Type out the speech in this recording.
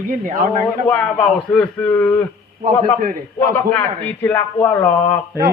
ยินนี่เอานั่ง ว่าเว้าซื่อๆ เว้าซื่อๆ ดิ ว่าบ่กล้าตีที่รักอั๊วหรอก เ